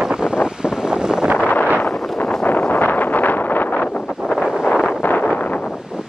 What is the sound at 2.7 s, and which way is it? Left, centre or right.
Wind noise, left.